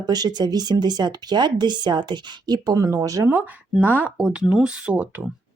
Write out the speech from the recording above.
Пишеться 85 десятих і помножимо на 1 соту.